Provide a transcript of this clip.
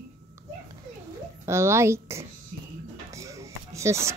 A like. Subscribe.